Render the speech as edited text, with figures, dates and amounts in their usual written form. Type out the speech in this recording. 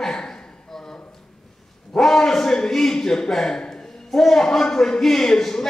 Brought us into Egypt, and 400 years later,